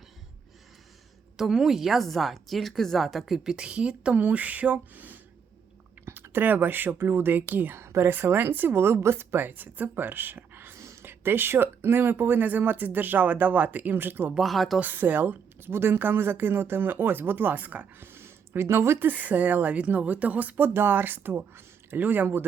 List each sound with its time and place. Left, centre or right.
1.4 s a woman's voice: centre; by 7.8 s right
7.8 s a woman's voice: right
8.1 s speech: right
9.5 s speech: right
10.8 s speech: right
14.3 s a woman's voice: centre
14.8 s speech: right
19.0 s speech: right